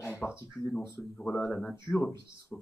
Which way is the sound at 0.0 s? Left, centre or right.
Left.